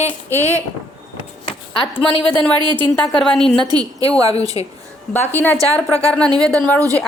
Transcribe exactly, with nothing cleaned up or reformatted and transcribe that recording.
એ આત્મનિવેદનવાળી એ ચિંતા કરવાની નથી એવું આવ્યું છે. બાકીના ચાર પ્રકારના નિવેદનવાળું જે.